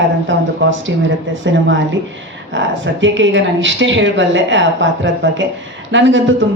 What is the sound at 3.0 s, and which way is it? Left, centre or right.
Speech, right.